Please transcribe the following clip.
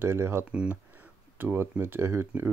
Hatten dort mit erhöhten.